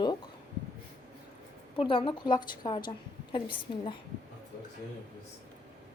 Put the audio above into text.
Buradan da kulak çıkaracağım. Hadi bismillah. Atraksiyon yapıyorsun.